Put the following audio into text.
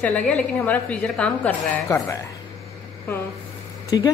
चला गया, लेकिन हमारा फ्रीजर काम कर रहा है। कर रहा है। ठीक है।